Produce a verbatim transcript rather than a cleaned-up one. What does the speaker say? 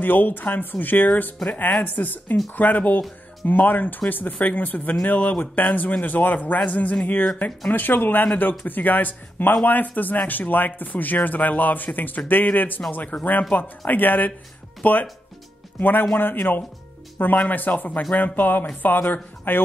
The old-time fougères, but it adds this incredible modern twist to the fragrance with vanilla, with benzoin. There's a lot of resins in here. I'm gonna share a little anecdote with you guys. My wife doesn't actually like the fougères that I love. She thinks they're dated, smells like her grandpa. I get it. But when I wanna, you know, remind myself of my grandpa, my father, I